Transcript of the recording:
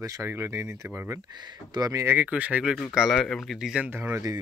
শাড়িগুলো নিয়ে নিতে পারবেন। তো আমি এক এক করে শাড়িগুলো একটু কালার এমনকি ডিজাইন ধারণা দিয়ে।